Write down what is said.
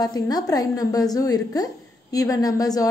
பார்த்தீங்கன்னா ப்ரைம் நம்பர்ஸும் இருக்குது, even numbers.